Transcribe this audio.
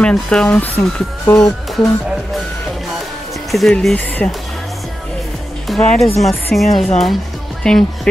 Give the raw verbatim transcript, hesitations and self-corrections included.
Pimentão, cinco e pouco. Que delícia. Várias massinhas, ó. Tem.